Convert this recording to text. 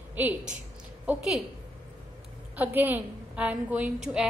8. Okay, again I am going to add.